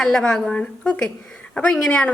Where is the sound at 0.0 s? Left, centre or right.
Centre.